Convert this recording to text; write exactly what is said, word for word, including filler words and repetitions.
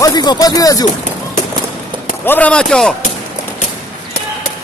Poď, Viko, poď, Veziu. Dobra, Maťo.